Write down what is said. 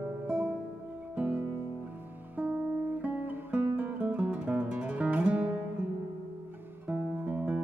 (no speech)